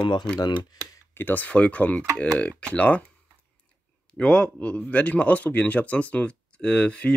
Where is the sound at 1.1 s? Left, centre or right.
Left.